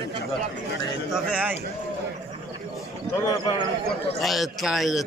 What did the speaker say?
Pero entonces hay. Ahí está la.